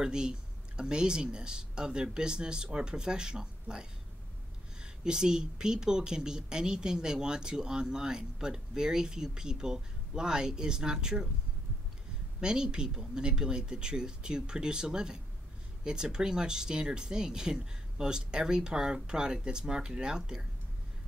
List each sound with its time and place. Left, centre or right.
0.0 s speech: centre
12.4 s speech: centre